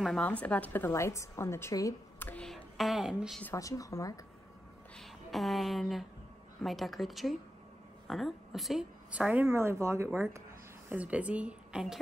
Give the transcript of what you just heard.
My mom's about to put the lights on the tree and she's watching Hallmark and might decorate the tree. I don't know, we'll see. Sorry I didn't really vlog at work. I was busy and